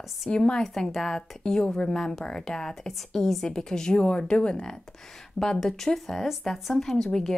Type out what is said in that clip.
You might think that you'll remember that it's easy because you are doing it. But the truth is that sometimes we